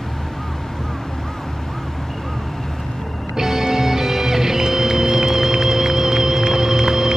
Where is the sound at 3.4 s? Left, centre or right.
Centre.